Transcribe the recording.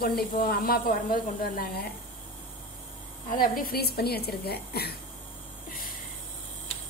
கொண்டு இப்போ அம்மா அப்பா வரும்போது கொண்டு வந்தாங்க. அதை அப்படியே ஃப்ரீஸ் பண்ணி வச்சுருக்கேன்.